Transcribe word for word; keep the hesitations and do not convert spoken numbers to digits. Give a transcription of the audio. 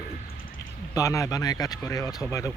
বানায় বানায় কাজ করে অথবা।